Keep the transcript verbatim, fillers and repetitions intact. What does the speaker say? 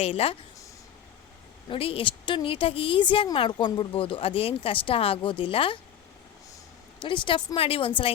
ಇಲ್ಲ. ನೋಡಿ, ಎಷ್ಟು ನೀಟಾಗಿ ಈಸಿಯಾಗಿ ಮಾಡ್ಕೊಂಡ್ಬಿಡ್ಬೋದು, ಅದೇನು ಕಷ್ಟ ಆಗೋದಿಲ್ಲ. ನೋಡಿ, ಸ್ಟಫ್ ಮಾಡಿ ಒಂದ್ಸಲ.